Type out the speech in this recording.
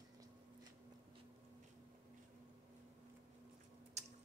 (no speech)